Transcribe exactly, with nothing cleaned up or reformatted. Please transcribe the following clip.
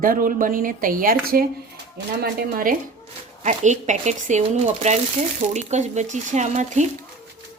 બધા રોલ બનીને તૈયાર છે. એના માટે મારે આ એક પેકેટ સેવનું વપરાયું છે, થોડીક જ બચી છે આમાંથી.